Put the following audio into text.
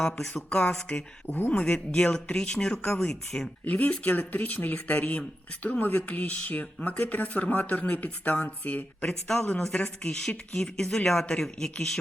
Запису, каски, гумові діелектричні рукавиці, львівські електричні ліхтарі, струмові кліщі, макет трансформаторної підстанції. Представлено зразки щитків, ізоляторів, які ще